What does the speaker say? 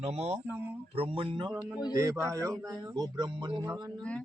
নম ব্রহ্মণ্য দেবায় গোব্রাহ্মণ্য।